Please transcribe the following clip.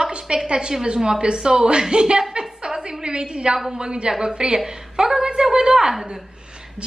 Coloca expectativas numa pessoa e a pessoa simplesmente joga um banho de água fria. Foi o que aconteceu com o Eduardo.